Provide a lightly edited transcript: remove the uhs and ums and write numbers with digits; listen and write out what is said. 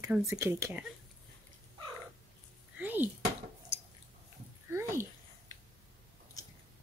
Comes the kitty cat. Hi. Hi.